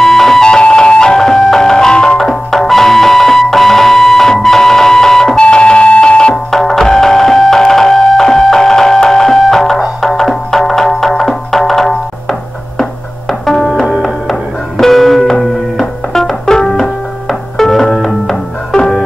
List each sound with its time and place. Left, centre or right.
0.0 s music: centre
5.4 s music: left
6.3 s music: centre
13.3 s music: centre
13.7 s music: centre